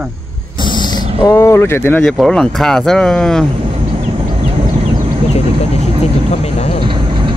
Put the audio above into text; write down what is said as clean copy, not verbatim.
Ô lúc trẻ thì nó chỉ bỏ lăng khá sao? Lúc trẻ thì có chỉ xin tụi thom mình nè.